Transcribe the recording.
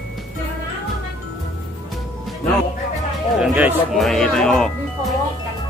No. Ayan guys, makikita nyo.